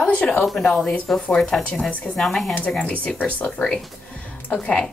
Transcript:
Probably should have opened all these before touching this because now my hands are going to be super slippery. Okay.